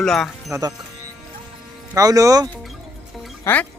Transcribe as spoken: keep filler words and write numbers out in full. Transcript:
दादाक गावलो हा.